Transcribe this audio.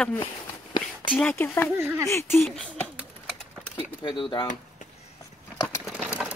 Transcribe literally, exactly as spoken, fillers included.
Do you like it? Do you... Keep the pedal down.